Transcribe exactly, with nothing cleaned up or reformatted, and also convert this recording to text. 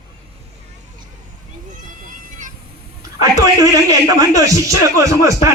అటువంటి విధంగా ఎంతమందో శిష్యుల కోసం వస్తాను.